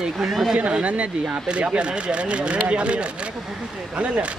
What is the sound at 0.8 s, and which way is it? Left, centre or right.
Speech, right.